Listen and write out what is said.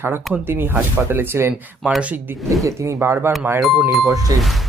সারাক্ষণ তিনি হাসপাতালে ছিলেন। মানসিক দিক থেকে তিনি বারবার মায়ের ওপর নির্ভরশীল।